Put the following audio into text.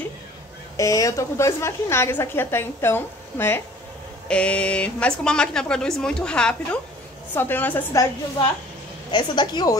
Eu tô com dois maquinários aqui até então, né? Mas como a máquina produz muito rápido, só tenho necessidade de usar essa daqui hoje.